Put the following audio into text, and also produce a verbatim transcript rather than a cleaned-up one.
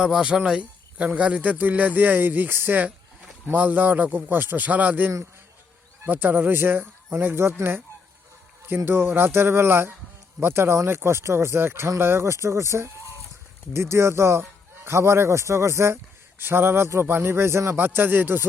বাসা নাই, কারণ গাড়িতে তুলে দিয়ে এই রিক্সে মাল দেওয়াটা খুব কষ্ট। সারাদিন বাচ্চাটা রয়েছে অনেক যত্নে, কিন্তু রাতের বেলায় বাচ্চাটা অনেক কষ্ট করছে। এক ঠান্ডায়ও কষ্ট করছে, দ্বিতীয়ত খাবারে কষ্ট করছে, সারা রাত্র পানি পাইছে না। বাচ্চা যেহেতু।